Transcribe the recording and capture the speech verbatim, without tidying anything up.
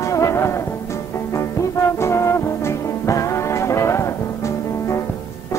Keep on giving me fire.